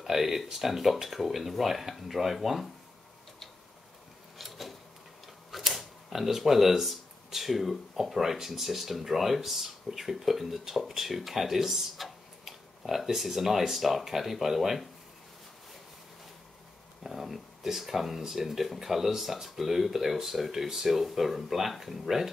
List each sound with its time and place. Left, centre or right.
0.0 s speech: centre
4.4 s a sound: centre
5.5 s speech: centre
17.0 s speech: centre